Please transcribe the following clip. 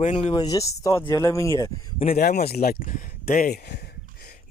When we were just start living here, when the dam was like there.